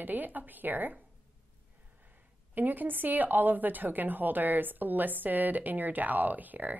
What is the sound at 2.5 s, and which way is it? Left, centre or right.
Speech, right.